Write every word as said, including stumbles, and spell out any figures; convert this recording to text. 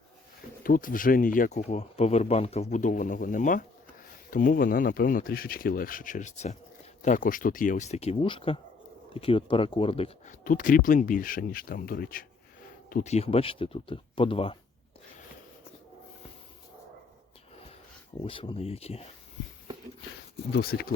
Тут вже ніякого павербанка вбудованого нема, тому вона, напевно, трішечки легше через це. Також тут є ось такі вушка, такий от паракордик. Тут кріплень більше, ніж там, до речі. Тут їх, бачите, тут по два. Ось вони які. Досить класні.